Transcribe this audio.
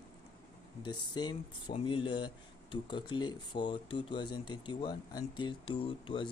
The same formula to calculate for 2021 until to